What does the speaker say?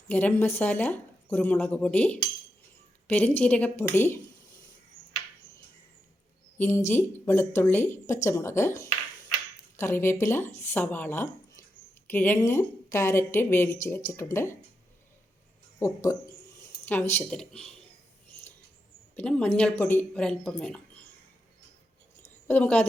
ഗരം മസാല, കുരുമുളക് പൊടി, പെരുംജീരകപ്പൊടി, ഇഞ്ചി, വെളുത്തുള്ളി, പച്ചമുളക്, കറിവേപ്പില, സവാള, കിഴങ്ങ്, കാരറ്റ് വേവിച്ച് വെച്ചിട്ടുണ്ട്. ഉപ്പ് ആവശ്യത്തിന്. പിന്നെ മഞ്ഞൾപ്പൊടി ഒരല്പം വേണം. അപ്പോൾ നമുക്ക്.